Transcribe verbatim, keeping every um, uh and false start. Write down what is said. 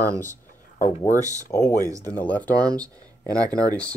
Arms are worse always than the left arms, and I can already see.